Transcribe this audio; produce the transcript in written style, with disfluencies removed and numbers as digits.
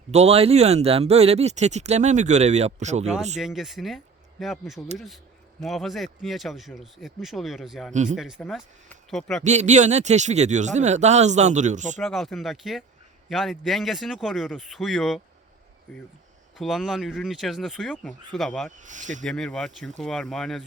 Dolaylı yönden böyle bir tetikleme mi görevi yapmış Toprağın oluyoruz? dengesini ne yapmış oluyoruz? Muhafaza etmeye çalışıyoruz. Etmiş oluyoruz yani ister istemez. Toprak Bir yönden teşvik ediyoruz, değil mi? Daha hızlandırıyoruz. Toprak altındaki yani dengesini koruyoruz. Suyu, kullanılan ürünün içerisinde su yok mu? Su da var. İşte demir var, çinko var, magnezyum.